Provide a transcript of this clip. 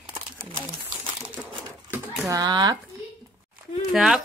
Так. Так.